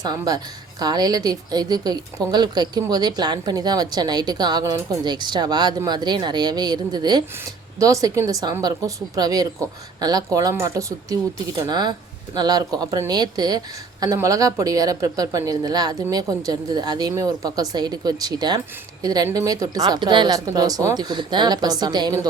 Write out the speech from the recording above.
சாம்பார் காலையில் இதுக்கு பொங்கல் வைக்கும் போதே பிளான் பண்ணி தான் வச்சேன், நைட்டுக்கு ஆகணும்னு கொஞ்சம் எக்ஸ்ட்ராவாக. அது மாதிரியே நிறையவே இருந்தது. தோசைக்கும் இந்த சாம்பாருக்கும் சூப்பராகவே இருக்கும். நல்லா குழம்மாட்டம் சுற்றி ஊற்றிக்கிட்டோன்னா நல்லாயிருக்கும். அப்புறம் நேற்று அந்த மிளகா பொடி வேறு ப்ரிப்பேர் பண்ணியிருந்தேன்ல, அதுவுமே கொஞ்சம் இருந்தது. அதையுமே ஒரு பக்கம் சைடுக்கு வச்சுக்கிட்டேன். இது ரெண்டுமே தொட்டு சாப்பிட்டு தான் எல்லாருக்கும் தோசை ஊற்றி கொடுத்தேன். நல்லா பசி டைம்.